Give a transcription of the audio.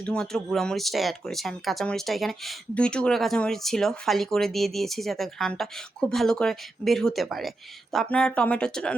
শুধুমাত্র গুঁড়ামরিচটা অ্যাড করেছি। আমি কাঁচামরিচটা এখানে 2 টুকরো কাঁচামরিচ ছিল, ফালি করে দিয়ে দিয়েছি যাতে ঘ্রাণটা খুব ভালো করে বের হতে পারে। তো আপনারা টমেটো।